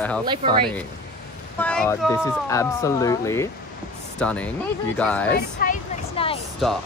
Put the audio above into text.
How funny. This is absolutely stunning, you guys. Pavement snake. Stop.